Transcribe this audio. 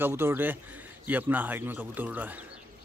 कबूतर उड़े, ये अपना हाइट में कबूतर उड़ा है।